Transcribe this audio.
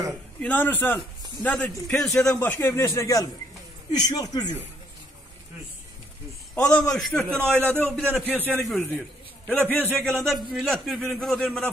İnanırsan, nədir, pensiyadan başqa evinə heç nə gəlmir. İş yox, güc yox. Adam var, 3-4 dənə ailədir, o bir dənə pensiyanı gözləyir. Elə pensiya gələndə millət bir-birini qırır, deyir mənə.